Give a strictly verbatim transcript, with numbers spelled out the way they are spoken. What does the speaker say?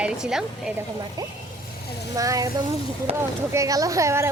বাইরে ছিলাম, এই দেখো মাকে, মা একদম পুরো ঠকে গেল এবারে।